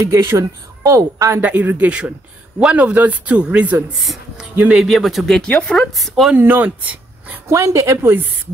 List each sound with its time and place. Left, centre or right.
0.1 s speech: right
1.4 s speech: right
4.0 s speech: centre
5.5 s speech: centre
6.3 s speech: right
7.4 s a woman's voice: right